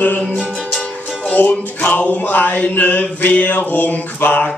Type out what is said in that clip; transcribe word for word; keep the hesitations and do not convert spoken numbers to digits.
Und kaum eine Währung war.